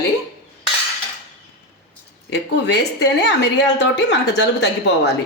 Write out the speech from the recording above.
ఎక్కువ వేస్తేనే ఆ మిరియాలతోటి మనకు జలుబు తగ్గిపోవాలి.